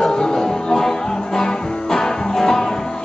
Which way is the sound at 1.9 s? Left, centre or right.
Centre.